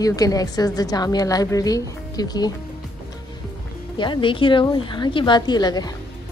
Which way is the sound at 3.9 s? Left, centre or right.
Centre.